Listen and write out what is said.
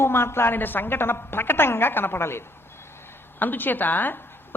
మాట్లాడిన సంఘటన ప్రకటంగా కనపడలేదు. అందుచేత.